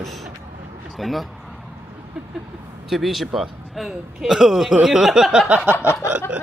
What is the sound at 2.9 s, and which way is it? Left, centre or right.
Speech, centre.